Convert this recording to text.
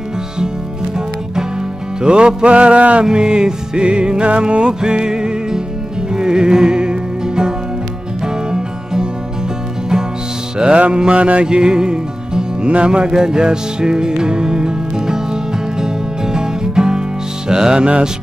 Το παραμύθι να μου πεις, σαν μάνα γη να μ' αγκαλιάσεις, σαν.